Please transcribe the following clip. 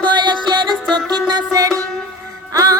বয়সের সখিনা সেরি।